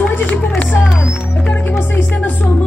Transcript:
Antes de começar, eu quero que você estenda sua mão.